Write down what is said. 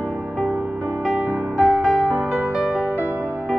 (no speech)